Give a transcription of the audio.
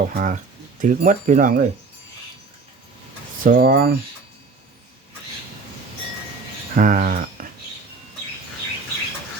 5 ถืกหมดพี่น้องเอ้ย 2 5